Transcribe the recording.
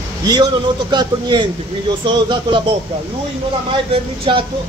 Io non ho toccato niente, quindi ho solo usato la bocca. Lui non ha mai verniciato.